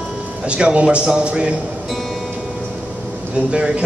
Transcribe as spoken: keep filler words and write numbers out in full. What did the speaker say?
I just got one more song for you. Been very kind.